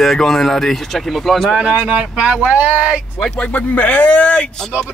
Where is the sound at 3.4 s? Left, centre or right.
Left.